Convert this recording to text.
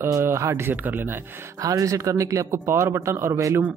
Hard reset कर लेना है। हार्ड रीसेट करने के लिए आपको पावर बटन और वॉल्यूम